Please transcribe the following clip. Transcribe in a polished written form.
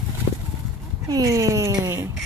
Hey.